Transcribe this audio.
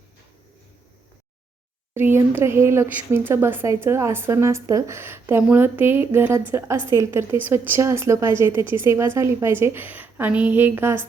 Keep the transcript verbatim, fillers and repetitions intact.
श्रीयंत्र हे लक्ष्मीचं बसायचं आसन असतं, त्यामुळं ते घरात जर असेल तर ते स्वच्छ असलं पाहिजे, त्याची सेवा झाली पाहिजे. आणि हे घास.